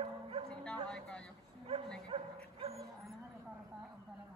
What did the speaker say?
Siitä on aikaa jo melkein 10 vuotta.